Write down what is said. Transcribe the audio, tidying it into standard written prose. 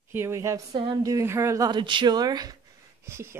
Here we have Sam doing her allotted chore.